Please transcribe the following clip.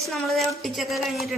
നമ്മളിത് ഒട്ടിച്ചൊക്കെ കഴിഞ്ഞിട്ടുണ്ട്.